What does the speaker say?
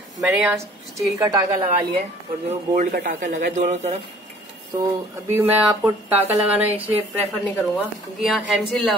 मैंने यहाँ स्टील का टाका लगा लिया है और देखो गोल्ड का टाका लगा है दोनों तरफ। तो अभी मैं आपको टाका लगाना इसलिए प्रेफर नहीं करूंगा क्योंकि यहाँ एमसील लगा।